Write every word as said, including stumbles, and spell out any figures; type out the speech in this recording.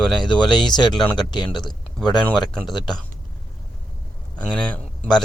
ഇതുപോലെ ഇതുപോലെ ഈ സൈഡിലാണ് കട്ട് ചെയ്യേണ്ടത്, ഇവിടെയാണ് വരക്കേണ്ടത് കേട്ടോ. അങ്ങനെ വര.